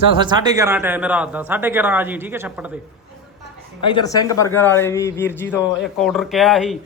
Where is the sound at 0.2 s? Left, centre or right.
Centre.